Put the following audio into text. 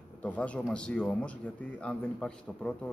Το βάζω μαζί όμως, γιατί αν δεν υπάρχει το πρώτο,